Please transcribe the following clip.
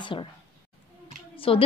So